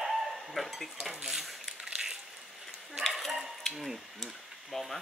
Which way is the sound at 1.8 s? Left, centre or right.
Centre.